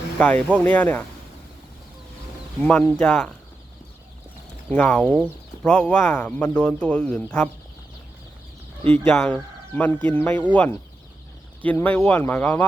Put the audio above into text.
ไก่พวกนี้เนี่ย มันจะ เหงาเพราะว่ามันโดนตัวอื่นทับ อีกอย่างมันกินไม่อ้วน กินไม่อ้วนหมายความว่า